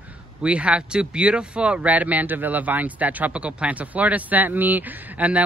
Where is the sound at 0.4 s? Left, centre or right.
Centre.